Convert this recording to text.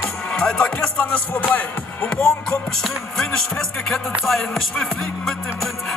Alter, gestern ist vorbei und morgen kommt bestimmt, will nicht festgekettet sein, ich will fliegen mit dem Wind.